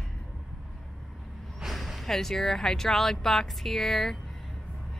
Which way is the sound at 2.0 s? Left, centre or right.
Centre.